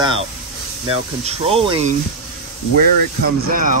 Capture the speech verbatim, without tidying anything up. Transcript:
Out. Now controlling where it comes out.